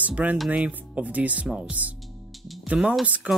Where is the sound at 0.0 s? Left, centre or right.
Right.